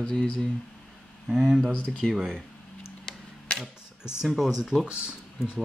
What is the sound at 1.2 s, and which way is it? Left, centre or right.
Speech, centre.